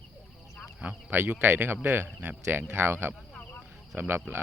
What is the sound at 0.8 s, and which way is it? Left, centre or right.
Speech, right.